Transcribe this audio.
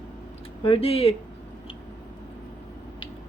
เฮ้ยดี